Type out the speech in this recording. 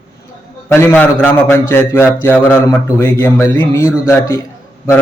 ಪಲಿಮಾರು ಗ್ರಾಮ ಪಂಚಾಯತ್ ವ್ಯಾಪ್ತಿಯ ಅವರಾಲು ಮಟ್ಟು ಹೊಯ್ಗೆ ಎಂಬಲ್ಲಿ ನೀರು ದಾಟಿ.